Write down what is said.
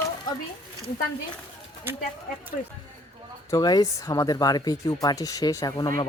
তো গাইস, আমাদের barbecue party শেষ, এখন আমরা।